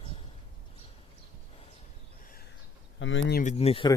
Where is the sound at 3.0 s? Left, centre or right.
Left.